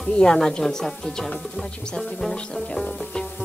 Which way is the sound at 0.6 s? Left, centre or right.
Centre.